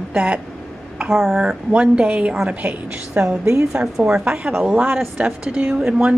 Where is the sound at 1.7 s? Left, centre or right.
Centre.